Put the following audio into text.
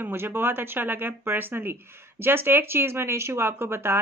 मुझे बहुत अच्छा लगा है पर्सनली। जस्ट एक चीज़ मैंने इशू आपको बता।